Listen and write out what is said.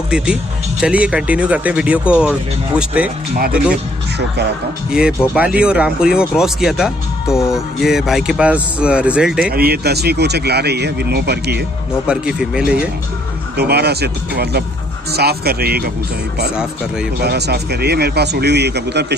दी थी। चलिए कंटिन्यू करते हैं वीडियो को और पूछते हैं। तो शो कराता हूँ। ये भोपाली और रामपुरियों का क्रॉस किया था, तो ये भाई के पास रिजल्ट है। अभी ये 10वीं कोचक ला रही है, अभी 9 पर की है। 9 पर की फीमेल है ये। दोबारा से मतलब साफ कर रही है कबूतर, पर साफ कर रही है, दोबारा साफ कर रही है। मेरे पास उड़ी हुई है कबूतर।